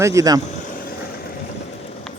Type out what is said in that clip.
Не дійдемо.